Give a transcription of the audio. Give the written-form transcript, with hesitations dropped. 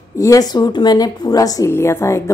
ये सूट मैंने पूरा सिल लिया था एकदम।